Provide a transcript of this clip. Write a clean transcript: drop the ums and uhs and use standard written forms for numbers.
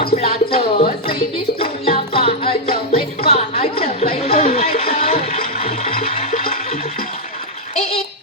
कमळाचं श्री विष्णूला वाहायचं बाई, वाहायचं बाई, वाहायचं. ए, ए.